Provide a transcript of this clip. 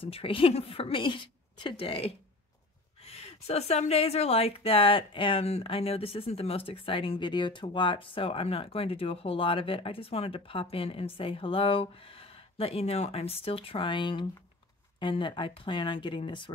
Concentrating for me today. So some days are like that, and I know this isn't the most exciting video to watch, so I'm not going to do a whole lot of it. I just wanted to pop in and say hello, let you know I'm still trying, and that I plan on getting this work.